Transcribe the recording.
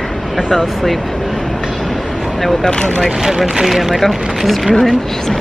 I fell asleep. And I woke up and I'm like, everyone's leaving. I'm like, oh, this is Berlin.